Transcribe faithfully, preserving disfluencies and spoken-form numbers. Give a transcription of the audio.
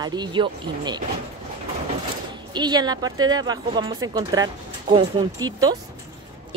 Amarillo y negro. Y ya en la parte de abajo vamos a encontrar conjuntitos.